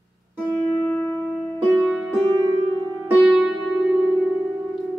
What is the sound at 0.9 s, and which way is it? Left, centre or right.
Music, centre.